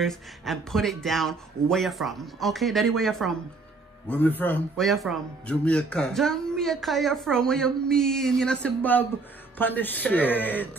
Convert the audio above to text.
And put it down where you're from. Okay, Daddy, where you from? Where me from? Where you from? Jamaica. Jamaica you're from. What you mean? You know, see Bob on the shirt.